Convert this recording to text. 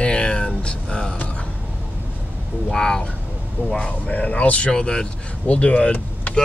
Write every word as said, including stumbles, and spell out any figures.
And uh, wow, wow, man. I'll show that. We'll do a.